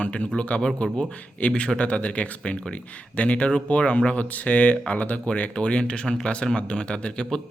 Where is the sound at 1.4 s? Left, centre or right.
Left.